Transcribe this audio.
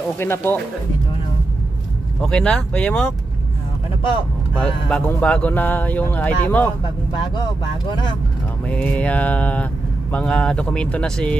Okay na po. Ito na. Okay na, Kuya Mok? Okay na po. Bagong-bago na yung ID mo. Bagong-bago, bago na. May mga dokumento na si